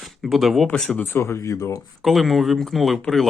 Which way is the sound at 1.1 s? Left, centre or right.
Left.